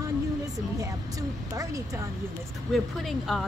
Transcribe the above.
units and we have two 30-ton units. We're putting